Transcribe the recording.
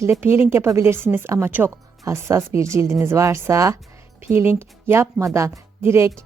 Peeling yapabilirsiniz ama çok hassas bir cildiniz varsa peeling yapmadan direkt.